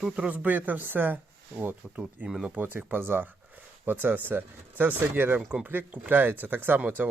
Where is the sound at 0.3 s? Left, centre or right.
Right.